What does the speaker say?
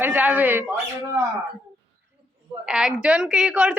যাবে। একজন কি করছে?